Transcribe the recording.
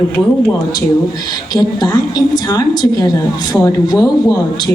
World War II. Get back in time together for the World War II.